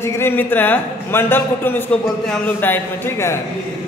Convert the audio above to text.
जिगरी मित्र हैं, मंडल कुटुम्ब इसको बोलते हैं हम लोग डाइट में, ठीक है।